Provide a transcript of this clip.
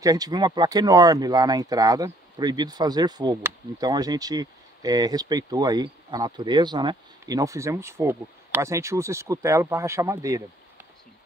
Que a gente viu uma placa enorme lá na entrada, proibido fazer fogo. Então a gente respeitou aí a natureza, né? E não fizemos fogo. Mas a gente usa esse cutelo para rachar madeira.